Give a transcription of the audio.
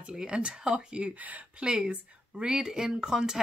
And tell you, please read in context.